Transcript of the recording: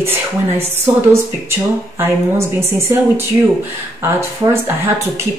When I saw those pictures, I must be sincere with you. At first, I had to keep